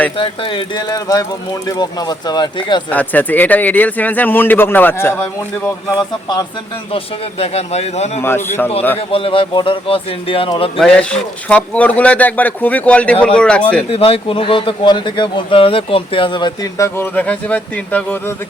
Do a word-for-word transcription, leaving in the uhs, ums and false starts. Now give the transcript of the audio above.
এটা একটা এডিএল এর ভাই মন্ডি বকনা বাচ্চা ভাই, ঠিক আছে? আচ্ছা আচ্ছা, এটা এডিএল সিমেন্সের মুন্ডি বকনা বাচ্চা। হ্যাঁ ভাই, মন্ডি বকনা বাচ্চা। পার্সেন্টেজ দর্শকের দেখান ভাই, এই ধরনের গরু কিন্তু মাশাআল্লাহ। অনেকে বলে ভাই border cross Indian order. ভাই, সব গরুগুলোই তো একবারে খুবই কোয়ালিটিফুল গরু রাখছেন। কোয়ালিটি ভাই, কোনো গরুতে কোয়ালিটি কেউ বলতে পারবে যে কমতি আছে ভাই। তিনটা গরু দেখাইছি ভাই, তিনটা গরুতে যদি।